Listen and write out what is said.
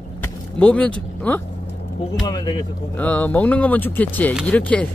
뭐면 어? 고구마면 되겠어, 고구마. 먹는 거면 좋겠지. 이렇게.